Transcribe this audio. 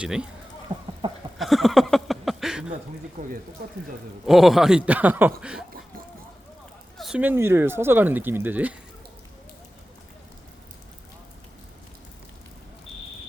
네? 존나 정직하게 똑같은 자세로. 아니 수면 위를 서서 가는 느낌인데, 쟤?